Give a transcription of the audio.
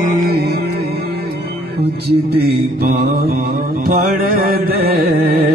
जिदी बांह फड़ दे।